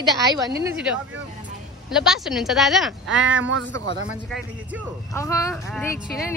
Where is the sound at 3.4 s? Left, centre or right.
Right.